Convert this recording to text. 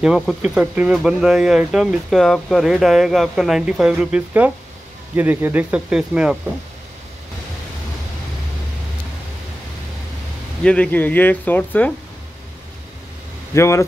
ये हमारे खुद की फैक्ट्री में बन रहा है ये आइटम। इसका आपका रेट आएगा आपका 95 रुपीज़ का। ये देखिए, देख सकते हैं इसमें आपका। ये देखिए, ये एक शॉर्ट्स है जो हमारा।